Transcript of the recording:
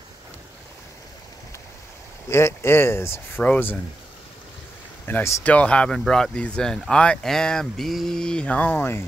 It is frozen. And I still haven't brought these in. I am behind.